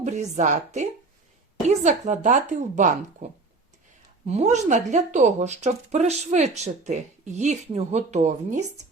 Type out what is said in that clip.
Обрізати і закладати в банку. Можна для того, щоб пришвидшити їхню готовність.